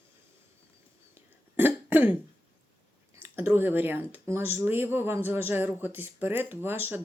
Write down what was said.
Другий варіант. Можливо, вам заважає рухатись вперед ваша